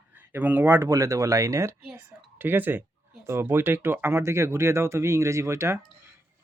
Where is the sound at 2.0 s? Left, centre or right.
Right.